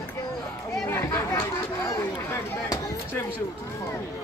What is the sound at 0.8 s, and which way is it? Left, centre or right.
Speech, left.